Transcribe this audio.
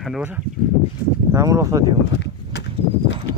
खानुपर्छ, राम्रो औषधि हो।